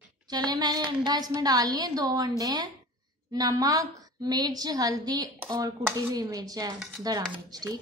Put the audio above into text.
चले मैंने अंडा इसमें डाल लिए, 2 अंडे हैं, नमक, मिर्च, हल्दी और कुटी हुई मिर्च है, दड़ा मिर्च, ठीक।